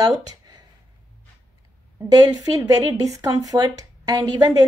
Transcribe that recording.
Out. They'll feel very discomfort and even they'll